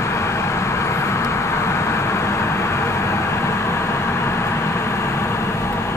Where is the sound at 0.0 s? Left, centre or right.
Left.